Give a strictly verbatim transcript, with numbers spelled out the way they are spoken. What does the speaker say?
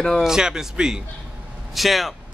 Uh, Champ and Speed. Champ.